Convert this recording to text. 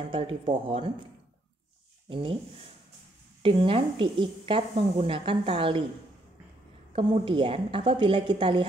Nempel di pohon ini dengan diikat menggunakan tali. Kemudian apabila kita lihat